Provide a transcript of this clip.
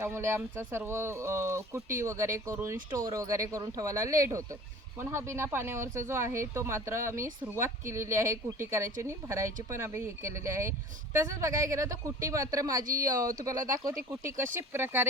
त्यामुळे आमचं सर्व कुटी वगैरे करून स्टोअर वगैरे करून ठेवायला लेट होतो. पण हा बिना पाण्यावरचा जो आहे तो मात्र आम्ही सुरुवात केलेली आहे कुटी करायची आणि भरायची पण आम्ही हे केलेली आहे. तसंच बघायला गेलं तर कुटी मात्र माझी तुम्हाला दाखवते कुटी कशी प्रकारे.